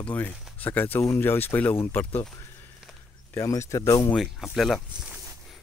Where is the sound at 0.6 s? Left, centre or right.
Left.